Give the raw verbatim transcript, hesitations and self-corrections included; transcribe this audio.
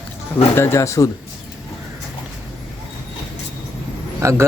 બધા જાસૂદ. આ.